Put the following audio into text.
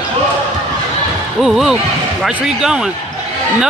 Ooh, ooh. Watch where you going. No.